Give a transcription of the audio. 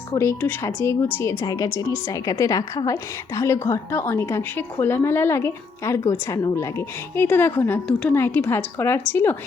করে একটু সাজিয়ে গুছিয়ে জায়গার জিনিস জায়গাতে রাখা হয়, তাহলে ঘরটা অনেকাংশে খোলামেলা লাগে আর গোছানোও লাগে। এই তো দেখো না, দুটো নাইটি ভাঁজ করার ছিল।